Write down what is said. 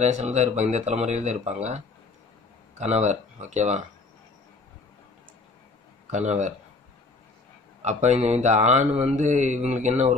ஜெனரேஷனில் தான் இருப்பாங்க, இந்த தலைமுறையில் தான் இருப்பாங்க. கணவர், ஓகேவா? கணவர். அப்போ இந்த ஆண் வந்து இவங்களுக்கு என்ன ஒரு